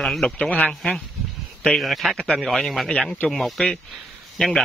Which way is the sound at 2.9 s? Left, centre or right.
Left.